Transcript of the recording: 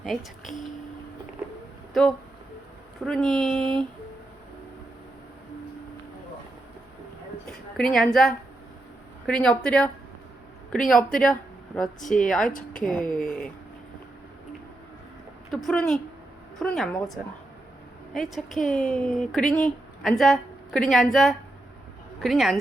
에이, 착해. 또 푸른이. 그린이 앉아. 그린이 엎드려. 그린이 엎드려. 그렇지. 아이, 착해. 또 푸른이. 푸른이 안 먹었잖아. 에이, 착해. 그린이 앉아. 그린이 앉아. 그린이 앉아.